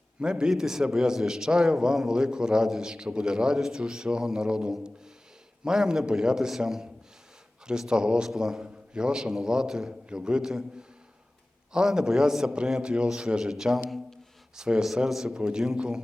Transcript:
Не бійтеся, бо я звіщаю вам велику радість, що буде радістю всього народу. Маємо не боятися Христа Господа, Його шанувати, любити, але не боятися прийняти Його в своє життя, своє серце, поведінку.